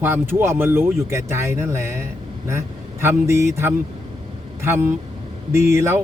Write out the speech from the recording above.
ความชั่วมันรู้อยู่แก่ใจนั่นแหละนะทำดีทำดีแล้ว